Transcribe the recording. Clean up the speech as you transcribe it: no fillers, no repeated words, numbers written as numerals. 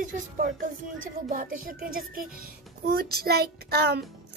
जो स्पार्कल्स नीचे वो बहुत अच्छे लगते हैं, जैसे कि कुछ लाइक।